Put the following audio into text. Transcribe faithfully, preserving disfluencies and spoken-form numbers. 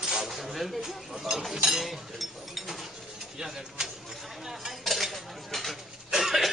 Yeah, that.